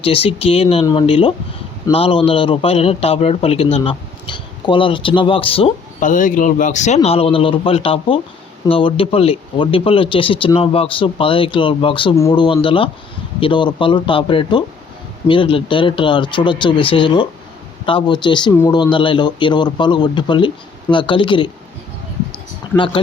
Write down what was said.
వచ్చేసి కేఎన్ఎన్ మండీలో 400 రూపాయలు అనేది టాప్ రేట్ పలికిందన్న. కోలార్ చిన్న బాక్సు 15 కిలోల బాక్సే 400 రూపాయలు టాపు. ఇంకా వడ్డిపల్లి వచ్చేసి చిన్న బాక్సు 15 కిలోల బాక్సు 320 రూపాయలు టాప్ రేటు. మీరు డైరెక్ట్ చూడొచ్చు మెసేజ్లు. టాప్ వచ్చేసి 320 రూపాయలు వడ్డిపల్లి. ఇంకా కలికిరి నా.